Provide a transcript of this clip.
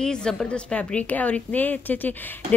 ज़बरदस्त फैब्रिक है और इतने अच्छे अच्छे।